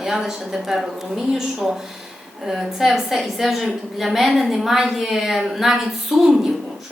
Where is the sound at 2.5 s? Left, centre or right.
Centre.